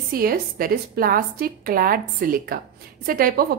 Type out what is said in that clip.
PCS, that is plastic clad silica. It's a type of a